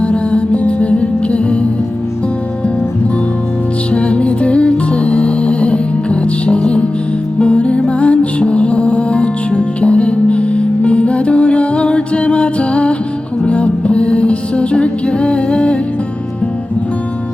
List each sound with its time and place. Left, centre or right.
0.0 s music: left
3.9 s music: left